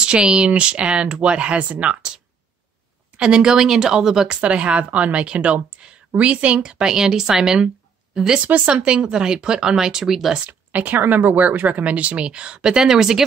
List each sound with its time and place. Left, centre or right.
0.0 s speech: centre
3.2 s speech: centre
4.4 s speech: right; by 10.3 s centre
10.4 s speech: right
10.9 s speech: right; by 13.2 s centre